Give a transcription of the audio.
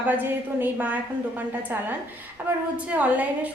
বাবা যেহেতু নেই, মা এখন দোকানটা চালান। আবার হচ্ছে অনলাইনে।